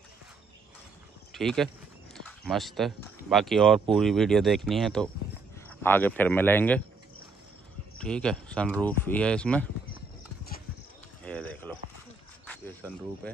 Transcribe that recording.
ठीक है, मस्त है। बाकी और पूरी वीडियो देखनी है तो आगे फिर मिलेंगे। ठीक है, सनरूफ भी है इसमें, ये देख लो, ये सनरूफ है।